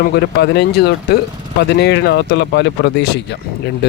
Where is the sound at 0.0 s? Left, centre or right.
Left.